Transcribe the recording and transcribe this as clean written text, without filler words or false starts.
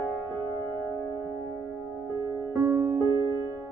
(no speech)